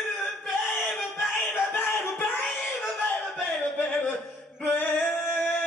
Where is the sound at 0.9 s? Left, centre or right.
Centre.